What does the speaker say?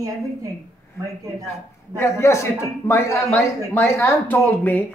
Everything. My gift. Yeah, yes, my aunt told me.